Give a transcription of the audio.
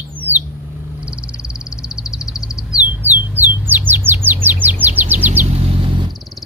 (no speech)